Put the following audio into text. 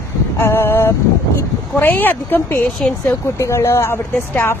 കുറേ അധികം പേഷ്യൻസ്, കുട്ടികൾ, അവിടുത്തെ സ്റ്റാഫ്.